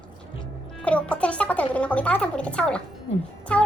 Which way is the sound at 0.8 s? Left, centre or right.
Centre.